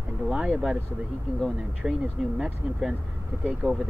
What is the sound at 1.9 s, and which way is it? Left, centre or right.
Speech, centre.